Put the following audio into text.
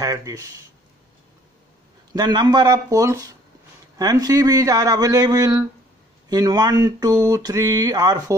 Have this. The number of poles. MCBs are available in 1, 2, 3 or 4.